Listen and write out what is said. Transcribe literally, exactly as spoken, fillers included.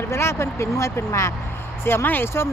เวลาเพิ่นเป็นหน่วยเป็นหมาก เสียมาให้ชม